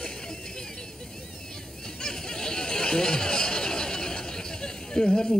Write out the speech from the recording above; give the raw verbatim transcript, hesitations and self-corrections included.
You're having.